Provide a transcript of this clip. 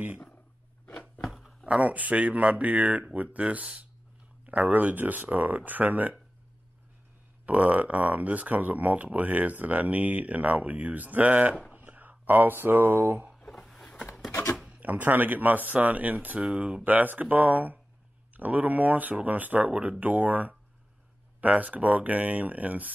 I don't shave my beard with this. I really just trim it. But this comes with multiple heads that I need, and I will use that. Also, I'm trying to get my son into basketball a little more, so we're going to start with a door basketball game and